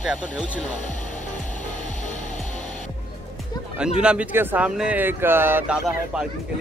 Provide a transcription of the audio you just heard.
এত ঢেউ ছিল না। अंजुना बीच के सामने एक दादा है पार्किंग के लिए।